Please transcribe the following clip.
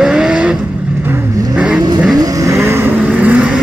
(no speech)